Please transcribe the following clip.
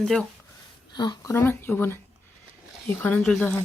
인데요. 자, 그러면 이번엔 이 가는 줄다산.